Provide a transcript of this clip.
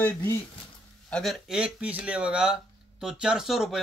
भी अगर एक पीस लेवेगा तो 400 रुपये।